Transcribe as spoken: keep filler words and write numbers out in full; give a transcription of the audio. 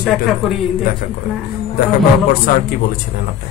দেখা করি। দেখা করে দেখা করার পর স্যার কি বলেছিলেন আপনাকে?